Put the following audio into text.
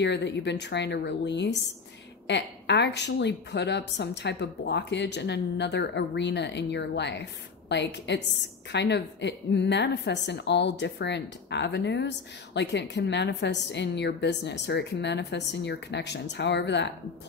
That you've been trying to release, it actually put up some type of blockage in another arena in your life. Like it's kind of, it manifests in all different avenues. Like it can manifest in your business or it can manifest in your connections, however that